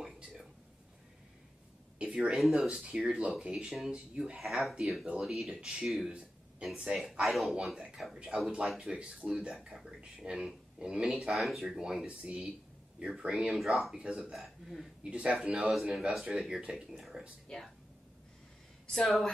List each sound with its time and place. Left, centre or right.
0.0 s whispering: centre
2.0 s a sound: right
2.3 s speech: centre; by 3.3 s right
3.3 s speech: centre
9.8 s speech: centre
13.5 s speech: centre
15.0 s speech: right
15.5 s speech: centre
17.5 s speech: centre
18.9 s speech: centre